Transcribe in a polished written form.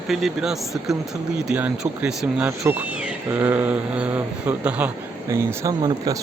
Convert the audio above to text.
Biraz sıkıntılıydı. Yani çok resimler çok daha insan manipülasyon.